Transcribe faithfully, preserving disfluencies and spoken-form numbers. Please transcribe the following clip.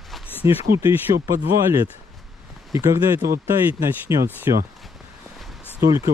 Снежку-то еще подвалит. И когда это вот таять начнет все, столько.